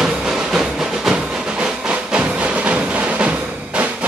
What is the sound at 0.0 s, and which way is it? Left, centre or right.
Train, centre.